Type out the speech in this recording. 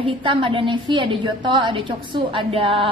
Hitam, ada navy, ada joto, ada choksu, ada